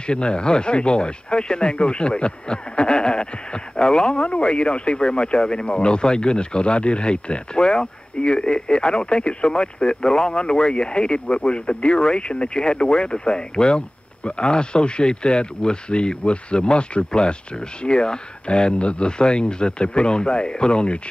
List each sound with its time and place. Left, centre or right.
0.0 s speech: left